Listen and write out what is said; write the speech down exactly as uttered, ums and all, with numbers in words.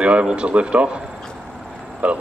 The oval to lift off. But it